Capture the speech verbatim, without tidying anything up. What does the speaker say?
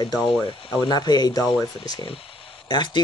A dollar. I would not pay a dollar for this game. After